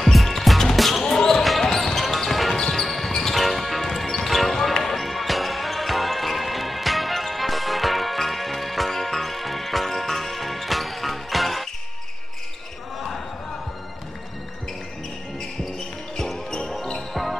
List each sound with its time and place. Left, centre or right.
0.0 s music: centre
1.0 s basketball bounce: centre
1.4 s basketball bounce: centre
1.7 s basketball bounce: centre
3.3 s music: centre
17.1 s music: centre